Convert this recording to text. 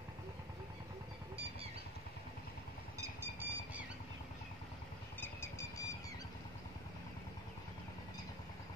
(no speech)